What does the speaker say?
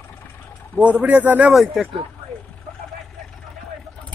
बहुत बढ़िया चले भाई ट्रैक्टर।